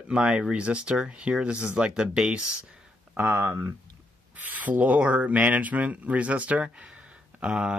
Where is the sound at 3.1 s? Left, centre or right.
Right.